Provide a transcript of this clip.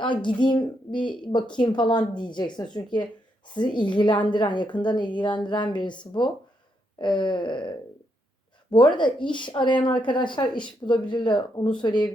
Gideyim bir bakayım falan diyeceksiniz. Çünkü sizi ilgilendiren, yakından ilgilendiren birisi bu. Bu arada iş arayan arkadaşlar iş bulabilirler. Onu söyleyebilirim.